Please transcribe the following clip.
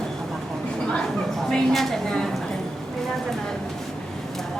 ไม่น่าจะนาน ไม่น่าจะนาน